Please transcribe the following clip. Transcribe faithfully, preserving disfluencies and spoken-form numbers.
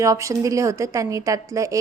Option दिले होते, त्यांनी त्यातलं एक.